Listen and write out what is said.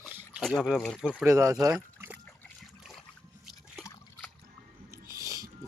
अजून आपल्याला भरपूर पुढे जायचं आहे.